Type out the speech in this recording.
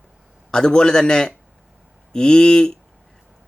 അതുപോലെ തന്നെ ഈ